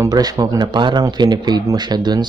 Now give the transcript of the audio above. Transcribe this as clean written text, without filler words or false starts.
Yung brush mo na parang fini-fade mo siya dun.